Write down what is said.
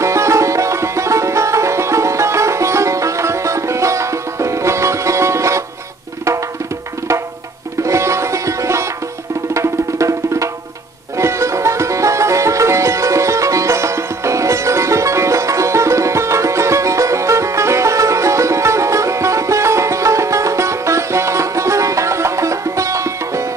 (no speech)